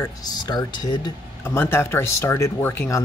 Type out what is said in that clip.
A month after I started working on